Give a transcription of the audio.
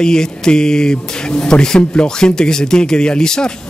Hay, por ejemplo, gente que se tiene que dializar.